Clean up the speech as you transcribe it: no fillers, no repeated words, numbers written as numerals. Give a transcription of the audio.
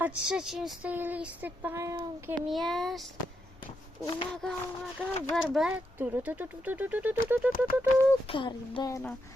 A trzecim z tej listy pająkiem jest... Uwaga, uwaga, Werble. Tu, tu, tu, tu, tu, tu, tu, tu, tu, tu, tu, tu, tu, Caribena.